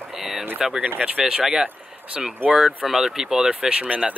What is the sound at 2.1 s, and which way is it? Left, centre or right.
Speech, right.